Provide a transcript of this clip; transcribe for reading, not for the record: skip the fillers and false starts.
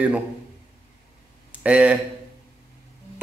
No ɛyɛ.